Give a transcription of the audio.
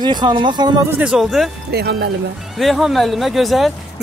Xanıma, xanım adınız necə oldu? Reyhan müəllimə. Reyhan müəllimə gözəl.